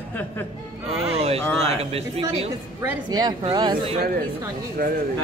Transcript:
Oh, it's like a mystery meal? It's funny because bread is made Yeah, for us. Yeast on yeast.